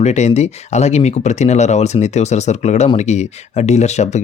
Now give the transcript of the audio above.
Complete అయింది. అలాగే మీకు ప్రతి నెల రావాల్సిన నిత్యావసర సరుకులు కూడా మనకి డీలర్ షాప్.